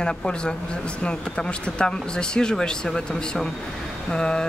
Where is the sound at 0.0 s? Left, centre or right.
Centre.